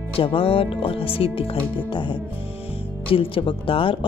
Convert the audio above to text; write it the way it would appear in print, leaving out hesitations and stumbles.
जवान और हसीन दिखाई देता है। जिल्द चमकदार।